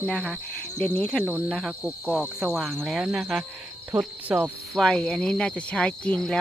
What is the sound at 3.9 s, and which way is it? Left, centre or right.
Cricket, right.